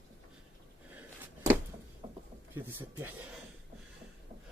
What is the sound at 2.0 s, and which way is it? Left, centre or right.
Mechanisms, right.